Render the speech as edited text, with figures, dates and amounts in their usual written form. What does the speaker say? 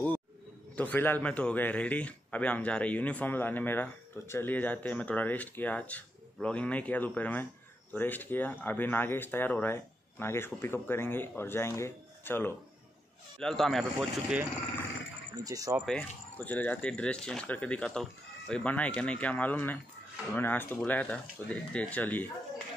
तो फिलहाल मैं तो हो गया रेडी, अभी हम जा रहे हैं यूनिफॉर्म लाने मेरा। तो चलिए जाते हैं। मैं थोड़ा रेस्ट किया आज, ब्लॉगिंग नहीं किया दोपहर में, तो रेस्ट किया। अभी नागेश तैयार हो रहा है, नागेश को पिकअप करेंगे और जाएंगे। चलो फिलहाल तो हम यहाँ पे पहुँच चुके हैं, नीचे शॉप है, तो चले जाते हैं। ड्रेस चेंज करके दिखाता हूँ, अभी बना है क्या नहीं क्या मालूम नहीं, उन्होंने आज तो बुलाया था, तो देखते हैं चलिए।